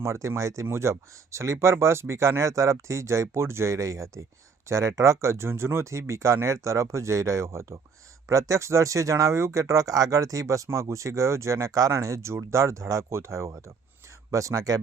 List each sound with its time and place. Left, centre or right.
0.0 s speech: right